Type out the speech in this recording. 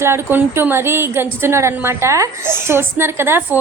ఆడుకుంటూ మరీ గంజుతున్నాడు అనమాట. చూస్తున్నారు కదా.